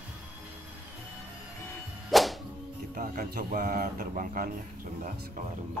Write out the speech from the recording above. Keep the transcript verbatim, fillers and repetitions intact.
Kita akan coba terbangkan ya, rendah, skala rendah.